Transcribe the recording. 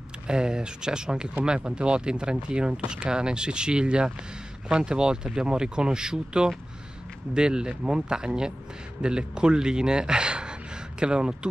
È successo anche con me, quante volte in Trentino, in Toscana, in Sicilia, quante volte abbiamo riconosciuto delle montagne, delle colline che avevano